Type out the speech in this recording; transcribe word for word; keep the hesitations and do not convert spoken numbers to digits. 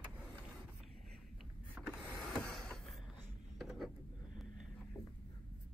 (no speech)